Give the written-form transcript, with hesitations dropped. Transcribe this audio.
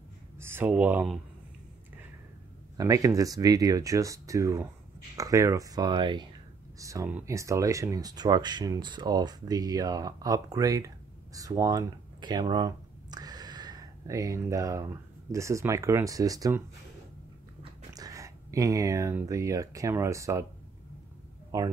So I'm making this video just to clarify some installation instructions of the Upgrade Swann camera, and this is my current system, and the cameras are